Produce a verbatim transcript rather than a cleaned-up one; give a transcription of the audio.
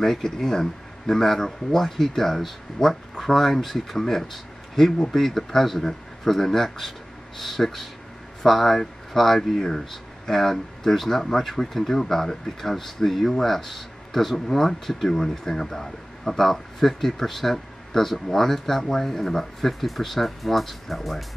Make it in, no matter what he does, what crimes he commits, he will be the president for the next six, five, five years. And there's not much we can do about it because the U S doesn't want to do anything about it. About fifty percent doesn't want it that way, and about fifty percent wants it that way.